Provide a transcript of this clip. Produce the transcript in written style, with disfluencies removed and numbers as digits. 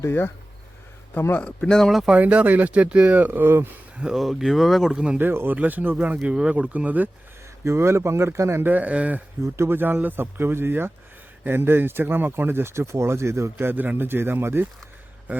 ചെയ്യുക. പിന്നെ നമ്മളെ find real estate give away കൊടുക്കുന്നുണ്ട്. 1 ലക്ഷം രൂപയാണ് ഗിവ് അവേ കൊടുക്കുന്നത്. ഗിവ് അവേയിൽ പങ്കെടുക്കാൻ എന്റെ YouTube channel subscribe ചെയ്യുക, എന്റെ Instagram account just follow ചെയ്ത് വെക്കുക. ഇത് രണ്ടും ചെയ്താൽ മതി.